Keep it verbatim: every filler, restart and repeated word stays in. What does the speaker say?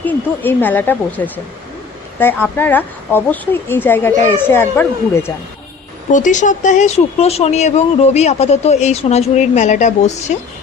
কিন্তু এই মেলাটা বসেছে। তাই আপনারা অবশ্যই এই জায়গাটায় এসে একবার ঘুরে যান। প্রতি সপ্তাহে শুক্র, শনি এবং রবি আপাতত এই সোনাঝুরির মেলাটা বসছে।